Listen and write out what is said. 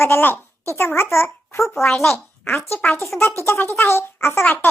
बदललंय, तिचं महत्व खूप वाढलंय. आजची पार्टी सुद्धा तिच्यासाठीच आहे असं वाटतंय.